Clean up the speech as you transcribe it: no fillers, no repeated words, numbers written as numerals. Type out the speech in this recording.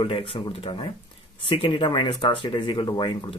X கொடுத்துட்டாங்க. Secant theta minus cos theta is equal to y.